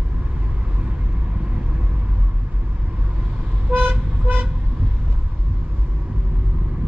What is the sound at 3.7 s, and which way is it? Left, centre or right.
Toot, right.